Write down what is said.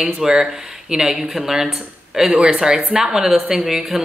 Where, you know, you can learn to, or sorry, it's not one of those things where you can